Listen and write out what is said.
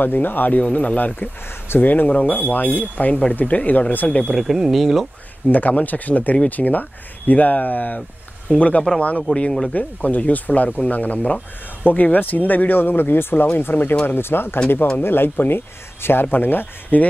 பார்த்தீங்கன்னா ஆடியோ வந்து நல்லாயிருக்கு. ஸோ வேணுங்கிறவங்க வாங்கி பயன்படுத்திட்டு இதோட ரிசல்ட் எப்படி இருக்குன்னு நீங்களும் இந்த கமெண்ட் செக்ஷனில் தெரிவிச்சிங்கன்னா இதை உங்களுக்கு அப்புறம் வாங்கக்கூடியவங்களுக்கு கொஞ்சம் யூஸ்ஃபுல்லாக இருக்கும்னு நாங்கள் நம்புகிறோம். ஓகே வியூவர்ஸ், இந்த வீடியோ வந்து உங்களுக்கு யூஸ்ஃபுல்லாகவும் இன்ஃபர்மேட்டிவாக இருந்துச்சுன்னா கண்டிப்பாக வந்து லைக் பண்ணி ஷேர் பண்ணுங்கள். இதே.